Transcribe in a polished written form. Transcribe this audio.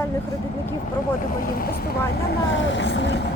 Робітників проводимо їм тестування на СНІД.